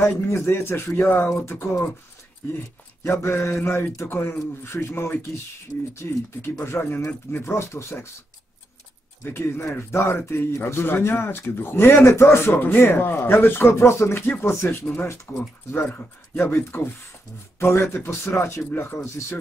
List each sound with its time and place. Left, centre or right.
0.0 s speech: left
1.0 s a man's voice: left
1.4 s speech: left
3.0 s a man's voice: left
9.2 s a man's voice: left
12.5 s a man's voice: left
15.3 s a man's voice: left
15.9 s a man's voice: left
18.7 s a man's voice: left
19.0 s speech: left